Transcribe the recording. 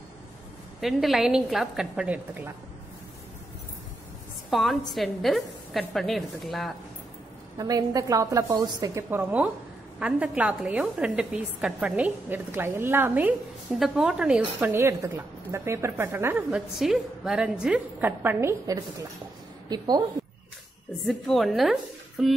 ரெண்டு lining cloth cut பண்ணி எடுத்துக்கலாம். ஸ்பாஞ்ச் ரெண்டு கட் பண்ணி எடுத்துக்கலாம். நம்ம எந்த கிளாத்தில் பவுச் தைக்க போகிறோமோ அந்த கிளாத்லையும் ரெண்டு பீஸ் கட் பண்ணி எடுத்துக்கலாம். எல்லாமே இந்த பேட்டர்னை யூஸ் பண்ணியே எடுத்துக்கலாம். இந்த பேப்பர் பேட்டர்னை வச்சு வரைஞ்சி கட் பண்ணி எடுத்துக்கலாம். இப்போது ஜிப்பு ஒன்று ஃபுல்.